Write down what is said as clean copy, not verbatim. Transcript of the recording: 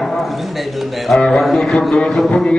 วันดีคืนดีคือพูดง